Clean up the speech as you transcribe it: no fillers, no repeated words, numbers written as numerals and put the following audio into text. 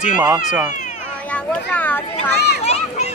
金毛是吧？嗯，养过藏獒、金毛。